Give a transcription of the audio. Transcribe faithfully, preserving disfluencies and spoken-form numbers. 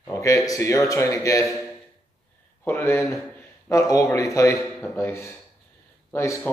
Okay, so you're trying to get, put it in, not overly tight, but nice, nice.